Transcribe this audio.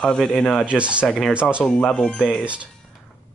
of it in just a second here. It's also level based.